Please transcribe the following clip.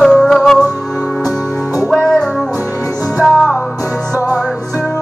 Road. When we stop, it's hard to.